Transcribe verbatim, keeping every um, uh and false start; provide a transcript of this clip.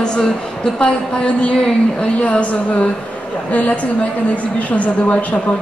The, the pioneering years of uh, Latin American exhibitions at the Whitechapel.